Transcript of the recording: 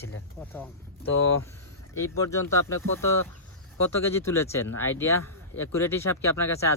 প্রথম। তো এই পর্যন্ত আপনি কত কত কেজি তুলেছেন? আইডিয়া একুরেট হিসাব কি আপনার কাছে?